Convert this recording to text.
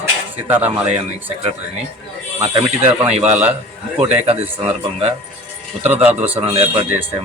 సీతారామాలయాన్ని సెక్రటరీని. మా కమిటీ తరఫున ఇవాళ ముక్కోటి ఏకాదశి సందర్భంగా ఉత్తర ద్వారదర్శనాన్ని ఏర్పాటు చేసాము.